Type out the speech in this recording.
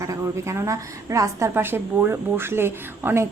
করবে, কেননা রাস্তার পাশে বসলে অনেক।